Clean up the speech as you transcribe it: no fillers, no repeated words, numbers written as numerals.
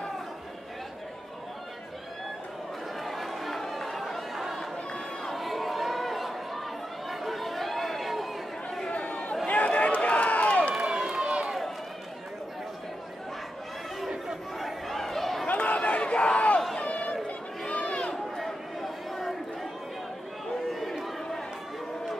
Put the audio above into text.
Yeah, baby, go! Come on, baby, go!